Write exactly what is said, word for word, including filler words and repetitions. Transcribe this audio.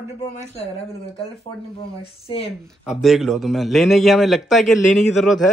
Pro Max लग रहा है बिल्कुल, colour fourteen Pro Max same. अब देख लो, तुम्हें लेने की हमें लगता है कि लेने की जरूरत है।